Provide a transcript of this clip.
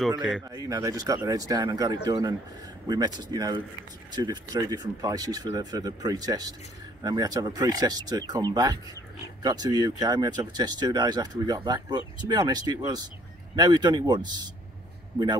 Okay. You know, they just got their heads down and got it done, and we met, you know, three different places for the pre-test, and we had to have a pre-test to come back. Got to the UK and we had to have a test 2 days after we got back. But to be honest, it was, now we've done it once, we know.